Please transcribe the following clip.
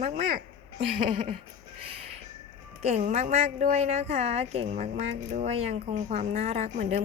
มากๆ เก่งมากๆด้วยนะคะ เก่งมากๆด้วยยังคงความน่ารักเหมือนเดิม。